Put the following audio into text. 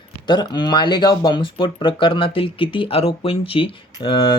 तर मालेगाव बॉम्बस्फोट प्रकरणातील किती आरोपींची